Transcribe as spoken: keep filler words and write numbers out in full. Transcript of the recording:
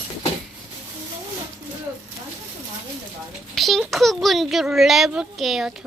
핑크 군주를 해볼게요. 저.